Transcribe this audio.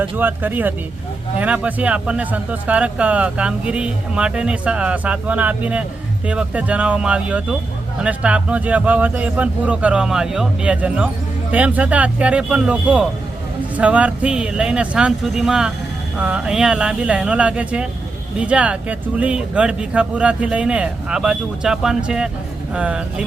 રજૂઆત કરી હતી. એના પછી આપણને સંતોષકારક કામગીરી માટેની સાંત્વના આપીને તે વખતે જણાવવામાં આવ્યું હતું અને સ્ટાફનો જે અભાવ હતો એ પણ પૂરો કરવામાં આવ્યો 2 જણનો. તેમ છતાં અત્યારે પણ લોકો સવારથી લઈને સાંજ સુધીમાં અહીંયા લાંબી લાઈનો લાગે છે. બીજા કે ચૂલી ગઢ ભીખાપુરાથી લઈને આ બાજુ ઉચાપાન છે.